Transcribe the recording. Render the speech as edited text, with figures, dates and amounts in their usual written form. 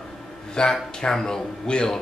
That camera will